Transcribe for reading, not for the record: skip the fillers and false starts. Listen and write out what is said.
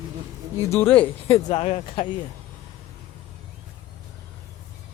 ইঁদুরে জায়গা খাইয়ে।